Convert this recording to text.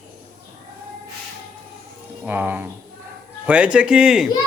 হয়েছে কি?